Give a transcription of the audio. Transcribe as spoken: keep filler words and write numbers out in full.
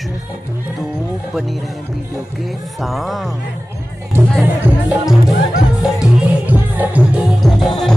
तो बनी रहे वीडियो के साथ।